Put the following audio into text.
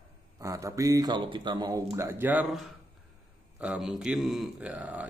Nah, tapi kalau kita mau belajar mungkin ya.